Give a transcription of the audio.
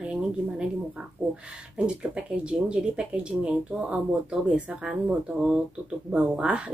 Kayaknya gimana di muka aku. Lanjut ke packaging. Jadi packagingnya itu botol biasa kan, botol tutup bawah.